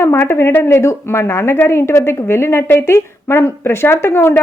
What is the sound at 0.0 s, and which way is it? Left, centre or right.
A woman's voice, left.